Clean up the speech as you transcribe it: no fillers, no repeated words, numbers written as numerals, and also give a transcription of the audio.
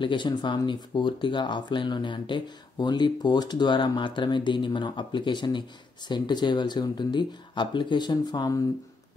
Application ఫామ్ని పూర్తిగా ఆఫ్లైన్లోనే, అంటే ఓన్లీ పోస్ట్ ద్వారా మాత్రమే దీన్ని మనం అప్లికేషన్ని సెండ్ చేయవలసి ఉంటుంది. Application form.